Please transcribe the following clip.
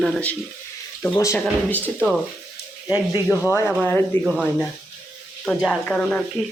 আর আসেনি। তো বর্ষাকালের বৃষ্টি তো একদিকে হয় আবার আরেকদিকে হয় না, তো যার কারণে আর কি।